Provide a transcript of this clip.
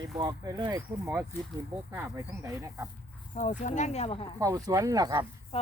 บอกไปเลยคุณหมอสิทธิ์นี่บ่กล้าไปทางใดนะครับ เข้าสวนอย่างเดียวบ่ค่ะ เฝ้าสวนล่ะครับ